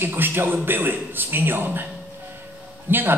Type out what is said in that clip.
Kościoły były zmienione. Nie na